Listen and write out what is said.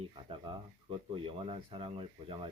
가다가 그것도 영원한 사랑을 보장하지.